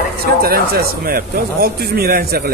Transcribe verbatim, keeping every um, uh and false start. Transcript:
Hech qancha разница chiqmayapti. Hozir olti yuz ming разница.